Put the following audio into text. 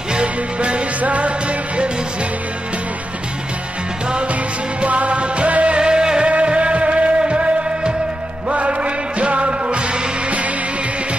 Give me penny something, can you see? Now listen while I play my green tambourine.